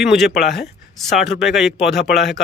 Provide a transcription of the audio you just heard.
मुझे पड़ा है 60 रुपये का एक पौधा पड़ा है।